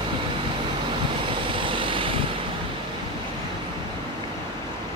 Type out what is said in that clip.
(no speech)